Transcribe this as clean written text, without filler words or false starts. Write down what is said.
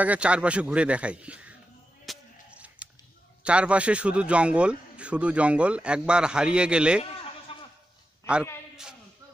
আগে চারপাশে ঘুরে দেখাই। চারপাশে শুধু জঙ্গল, শুধু জঙ্গল। একবার হারিয়ে গেলে আর।